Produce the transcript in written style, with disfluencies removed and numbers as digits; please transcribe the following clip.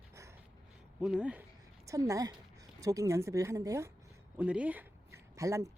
오늘 첫날 조깅 연습을 하는데요. 오늘이